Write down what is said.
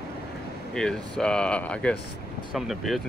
Is I guess some of the business.